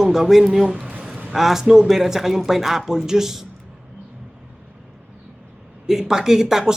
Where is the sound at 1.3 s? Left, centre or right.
Centre.